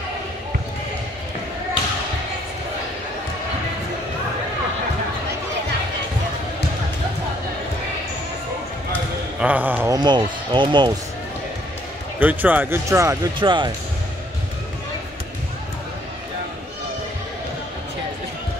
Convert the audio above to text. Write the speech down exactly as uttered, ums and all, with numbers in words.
Ah, almost, almost. Good try, good try, good try.